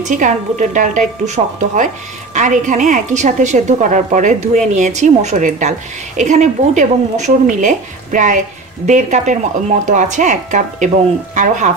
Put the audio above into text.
কারণ বুটের ডালটা একটু শক্ত হয়। আর এখানে একই সাথে সেদ্ধ করার পরে ধুয়ে নিয়েছি মসুরের ডাল। এখানে বুট এবং মসুর মিলে প্রায় 1.5 কাপের মতো আছে, 1 কাপ এবং আরও হাফ।